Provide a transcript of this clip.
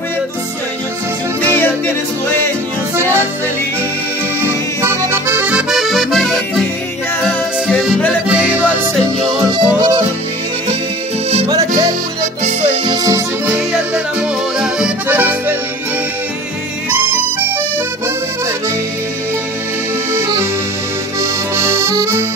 Cuide tus sueños, si un día tienes dueño, seas feliz. Mi niña, siempre le pido al Señor por ti, para que cuide tus sueños y si un día te enamoras, seas feliz, muy feliz.